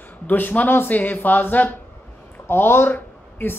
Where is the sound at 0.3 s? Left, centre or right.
Left.